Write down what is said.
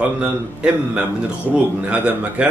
إما من الخروج من هذا المكان.